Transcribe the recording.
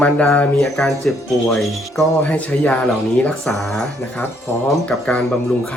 มารดามีอาการเจ็บป่วย ก็ให้ใช้ยาเหล่านี้รักษานะครับ พร้อมกับการบำรุงครรภ์